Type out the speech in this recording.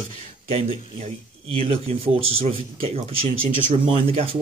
Game that you're looking forward to sort of get your opportunity and just remind the gaffer